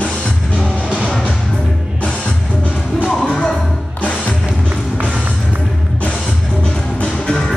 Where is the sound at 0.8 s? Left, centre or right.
Right.